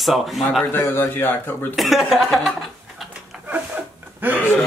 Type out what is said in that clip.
So my birthday was actually October 22nd.